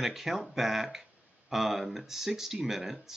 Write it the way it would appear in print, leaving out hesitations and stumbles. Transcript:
Going to count back 60 minutes.